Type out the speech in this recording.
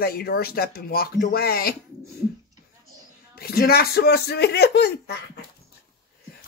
At your doorstep and walked away. Because you're not supposed to be doing that.